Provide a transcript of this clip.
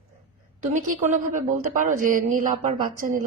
তুমি কি কোনোভাবে বলতে পারো যে নীলাপার বাচ্চা নীলা?